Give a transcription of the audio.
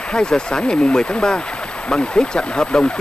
2 giờ sáng ngày 10 tháng 3, bằng thế trận hợp đồng.